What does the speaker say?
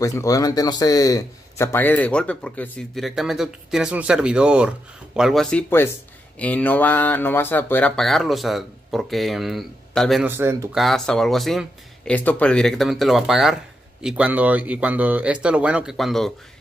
Pues obviamente no se apague de golpe, porque si directamente tú tienes un servidor o algo así, pues no vas a poder apagarlo, o sea, porque tal vez no esté en tu casa o algo así. Esto pues directamente lo va a apagar. Y cuando esto es lo bueno, que cuando